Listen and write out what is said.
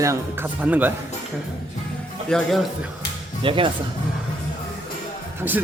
그냥 가서 받는 거야? 예약해놨어요. 예약해놨어. 당신.